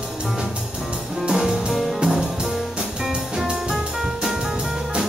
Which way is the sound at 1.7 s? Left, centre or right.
Centre.